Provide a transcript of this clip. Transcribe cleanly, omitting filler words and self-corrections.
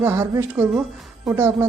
Harvest করব ওটা আপনার।